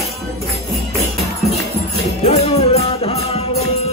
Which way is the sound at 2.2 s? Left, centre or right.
Left.